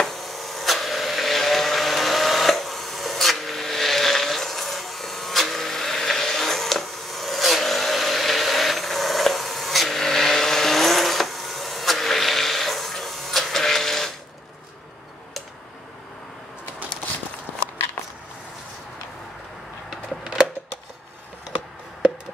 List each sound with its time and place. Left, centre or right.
0.0 s vehicle: centre